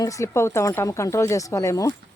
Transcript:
Slip అవుతూ ఉంటాము, control చేసుకోలేము.